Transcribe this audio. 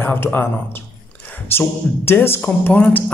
Have to anode. So this component.